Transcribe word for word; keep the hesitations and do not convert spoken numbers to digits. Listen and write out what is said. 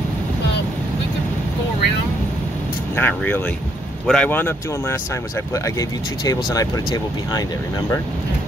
Well, we could go around. Not really. What I wound up doing last time was I put I gave you two tables and I put a table behind it, remember?